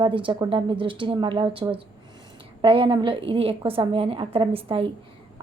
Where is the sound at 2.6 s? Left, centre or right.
Right.